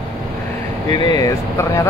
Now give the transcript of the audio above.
Ini ternyata.